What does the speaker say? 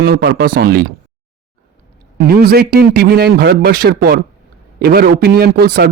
Purpose only. News 18 TV9 ভারতবর্ষের পর এবার ওপিনিয়ন পোল।